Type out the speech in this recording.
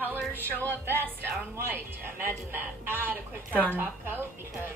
Colors show up best on white. Imagine that. Add a quick dry top coat because